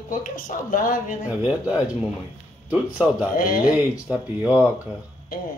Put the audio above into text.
Coco é saudável, né? É verdade, mamãe. Tudo saudável. É. Leite, tapioca. É.